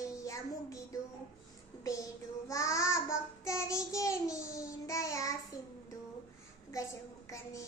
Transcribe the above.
ಕೈಯ ಮುಗಿದು ಬೇಡುವ ಭಕ್ತರಿಗೆ ನೀಂದಯ ಸಿಂಧು ಗಜಮುಖನೇ.